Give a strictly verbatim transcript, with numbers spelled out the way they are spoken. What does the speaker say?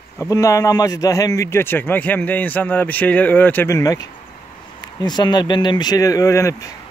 Bunların amacı da hem video çekmek hem de insanlara bir şeyler öğretebilmek. İnsanlar benden bir şeyler öğrenip